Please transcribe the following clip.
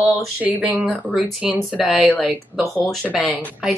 Shaving routine today, like the whole shebang. I